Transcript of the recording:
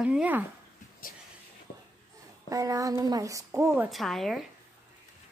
Yeah. Right now I'm in my school attire.